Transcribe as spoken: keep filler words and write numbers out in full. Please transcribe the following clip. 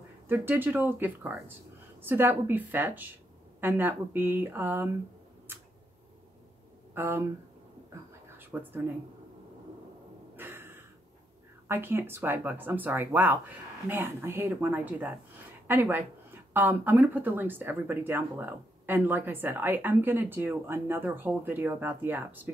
They're digital gift cards. So that would be Fetch, and that would be, um, um, oh my gosh, what's their name? I can't, Swagbucks, I'm sorry. Wow, man, I hate it when I do that. Anyway, um, I'm gonna put the links to everybody down below. And like I said, I am gonna do another whole video about the apps.